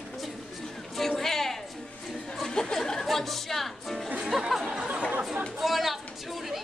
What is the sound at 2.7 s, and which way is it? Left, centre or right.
Music, centre.